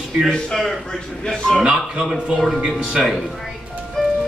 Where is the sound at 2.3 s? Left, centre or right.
Centre.